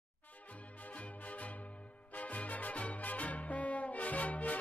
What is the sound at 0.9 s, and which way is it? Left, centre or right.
Music, left.